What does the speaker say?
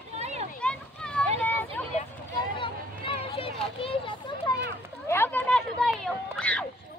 Eu que me ajuda aí.